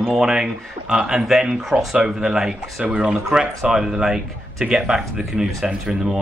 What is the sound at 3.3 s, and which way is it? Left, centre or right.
Speech, centre.